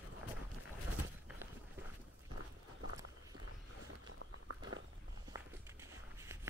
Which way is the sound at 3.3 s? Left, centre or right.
Right.